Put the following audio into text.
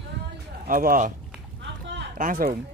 Apa? Langsung.